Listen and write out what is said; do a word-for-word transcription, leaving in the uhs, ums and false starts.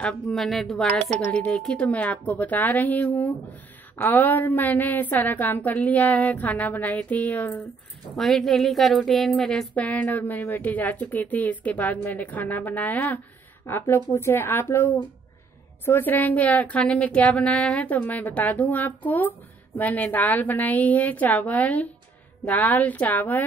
अब मैंने दोबारा से घड़ी देखी तो मैं आपको बता रही हूँ। और मैंने सारा काम कर लिया है, खाना बनाई थी और वही डेली का रूटीन। मेरे हस्बैंड और मेरी बेटी जा चुकी थी, इसके बाद मैंने खाना बनाया। आप लोग पूछे, आप लोग सोच रहे हैं खाने में क्या बनाया है, तो मैं बता दूं आपको, मैंने दाल बनाई है, चावल, दाल चावल।